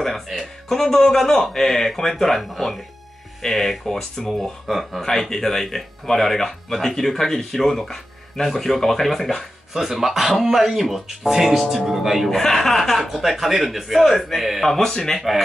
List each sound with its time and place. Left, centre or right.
0.0 s speech: centre
15.1 s speech: centre